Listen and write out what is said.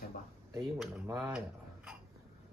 吧。哎呦我的妈呀！